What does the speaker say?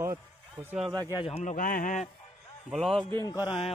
बहुत खुशी हो रहा है कि आज हम लोग आए हैं, ब्लॉगिंग कर रहे हैं।